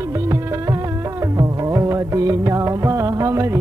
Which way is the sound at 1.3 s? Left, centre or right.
Right.